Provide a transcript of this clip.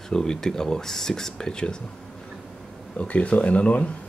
So we take about 6 patches. Okay, so another one.